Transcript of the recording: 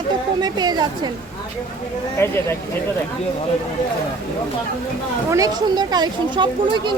এত কমে পেয়ে যাচ্ছেন। এই যে দেখেন, এটা দেখেন। অনেক সুন্দর কালেকশন সবগুলোই কিন্তু।